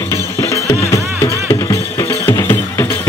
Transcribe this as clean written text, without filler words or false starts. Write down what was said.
(no speech)